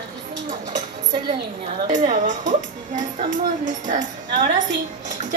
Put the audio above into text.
Es el delineador de abajo y ya estamos listas. Ahora sí, ya.